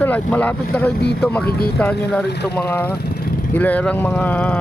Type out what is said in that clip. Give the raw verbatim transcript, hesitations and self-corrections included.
Like, malapit na kayo dito, makikita nyo na rin itong mga hilerang mga.